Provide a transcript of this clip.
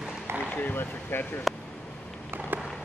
Here's the electric catcher.